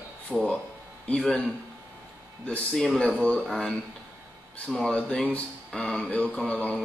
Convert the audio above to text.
For even the same level and smaller things, it'll come a long